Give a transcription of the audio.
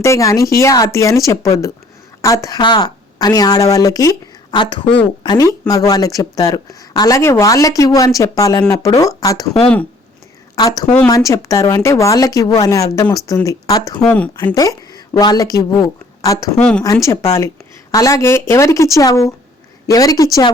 అంతేగాని హియా అతి అని చెప్పొద్దు. అత్హా అని ఆడవాళ్ళకి, అత్హు అని మగవాళ్ళకి చెప్తారు. అలాగే వాళ్ళకి ఇవ్వు అని చెప్పాలన్నప్పుడు అత్హూమ్, అత్హూమ్ అని చెప్తారు. అంటే వాళ్ళకి ఇవ్వు అనే అర్థం వస్తుంది. అత్హూమ్ అంటే వాళ్ళకి ఇవ్వు, అత్హూమ్ అని చెప్పాలి. అలాగే ఎవరికిచ్చావు, ఎవరికిచ్చావు?